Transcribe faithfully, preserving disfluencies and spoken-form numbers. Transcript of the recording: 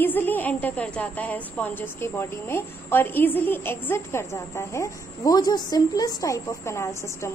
Easily enter कर जाता है स्पॉन्जेस के बॉडी में और इजीली एग्जिट कर जाता है, वो जो simplest type of canal system.